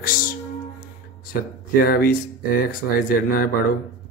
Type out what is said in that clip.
27 x Y ઝેડના પાડો.